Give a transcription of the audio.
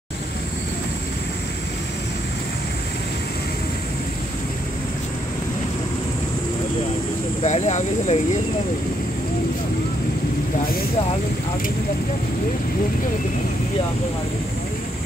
पहले आगे से लगी है इसमें भाई, आगे से लग गया, फिर घूम के ये आगे गाड़ी।